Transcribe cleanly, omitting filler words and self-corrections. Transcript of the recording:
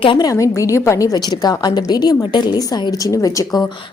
Cameraman video பண்ணி வச்சிருக்கான். அந்த வீடியோ மட்டும் ரிலீஸ் ஆயிடுச்சுன்னு வச்சுக்கோ.